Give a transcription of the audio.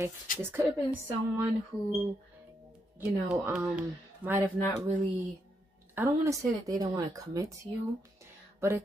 This could have been someone who, you know, might have not really, I don't want to say that they don't want to commit to you, but it